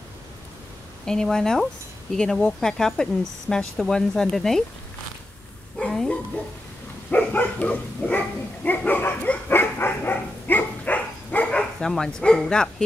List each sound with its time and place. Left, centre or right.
1.0 s speech: centre
5.8 s a sound: centre
7.1 s dog: centre